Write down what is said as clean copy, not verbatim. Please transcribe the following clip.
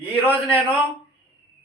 ఈరోజు నేను